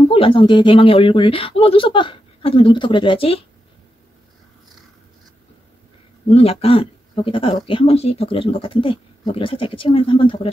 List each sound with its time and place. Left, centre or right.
0.1 s speech: left
6.2 s speech: left